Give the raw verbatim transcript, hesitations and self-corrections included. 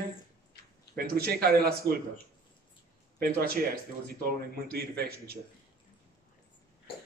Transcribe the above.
Pentru cei care îl ascultă, pentru aceia este urzitorul unei mântuiri veșnice.